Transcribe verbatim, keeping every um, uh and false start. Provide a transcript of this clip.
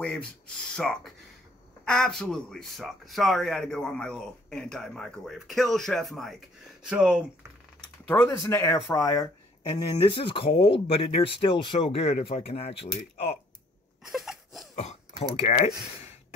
Microwaves suck. Absolutely suck. Sorry, I had to go on my little anti-microwave. Kill Chef Mike. So throw this in the air fryer, and then this is cold, but it, they're still so good if I can actually, oh, okay.